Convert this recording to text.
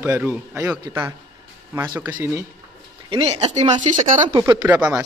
Baru. Ayo kita masuk ke sini. Ini estimasi sekarang bobot berapa, Mas?